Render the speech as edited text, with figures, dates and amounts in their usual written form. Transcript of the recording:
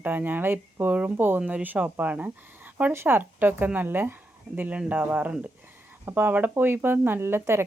ഞങ്ങൾ എപ്പോഴും പോകുന്നൊരു ഷോപ്പാണ്. അവിടെ ഷർട്ടൊക്കെ നല്ല ഇതിലുണ്ടാവാറുണ്ട്. അപ്പോൾ അവിടെ പോയപ്പോൾ നല്ല തിരക്ക്.